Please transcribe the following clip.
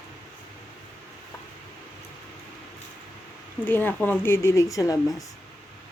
Hindi na ako magdidilig sa labas.